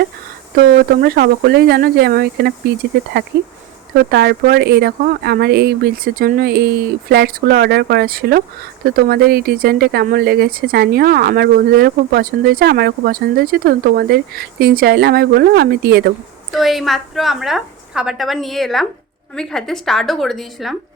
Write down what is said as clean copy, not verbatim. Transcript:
তো তোমরা সকলেই জানো যে আমি এখানে পিজিতে থাকি। তো তারপর এই দেখো, আমার এই বিলসের জন্য এই ফ্ল্যাটসগুলো অর্ডার করা ছিল। তো তোমাদের এই ডিজাইনটা কেমন লেগেছে জানিও। আমার বন্ধুদেরও খুব পছন্দ হয়েছে, আমারও খুব পছন্দ হয়েছে। তো তোমাদের লিঙ্ক চাইলে আমায় বলো, আমি দিয়ে দেবো। তো এই মাত্র আমরা খাবার টাবার নিয়ে এলাম। আমি খেতে স্টার্টও করে দিয়েছিলাম।